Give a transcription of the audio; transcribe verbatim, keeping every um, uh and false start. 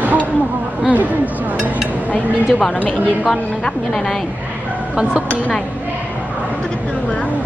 어, 어머, Ừ. 어떻게 되는지 좀 알려줘. Đấy, Minju bảo là mẹ nhìn con gắp như này này, con xúc như này. 어떻게 뜨는 거야?